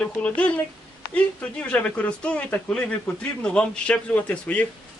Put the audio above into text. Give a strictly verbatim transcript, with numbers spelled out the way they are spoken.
В холодильник і тоді вже використовуєте, коли ви потрібно вам щеплювати своїх.